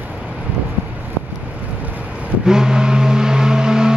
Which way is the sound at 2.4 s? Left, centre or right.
Centre.